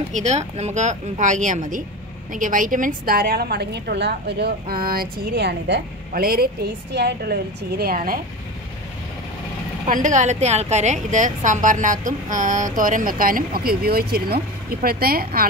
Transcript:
ഇത് നമുക്ക് പാകിയാൽ മതി. എനിക്ക് വൈറ്റമിൻസ് ധാരാളം അടങ്ങിയിട്ടുള്ള ഒരു ചീരയാണിത്. വളരെ ടേസ്റ്റി ആയിട്ടുള്ള ഒരു ചീരയാണ്. പണ്ട് കാലത്തെ ആൾക്കാർ ഇത് സാമ്പാറിനകത്തും തോരൻ വെക്കാനും ഒക്കെ ഉപയോഗിച്ചിരുന്നു. ഇപ്പോഴത്തെ.